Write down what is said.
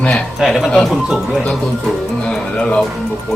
แน่ ใช่แล้วมันต้นทุนสูงด้วย ต้นทุนสูงแล้วเรา